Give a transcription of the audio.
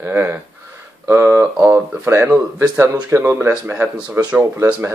Og for det andet, hvis der nu sker noget med Lasse med hatten, så vær sjov på Lasse med hatten.